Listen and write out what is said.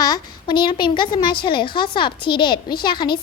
วันนี้น้องปิมก็จะมาเฉลยข้อสอบทีเด็ดวิชาคณิต